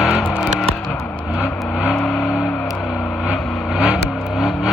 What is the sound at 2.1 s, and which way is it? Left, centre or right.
Music, left.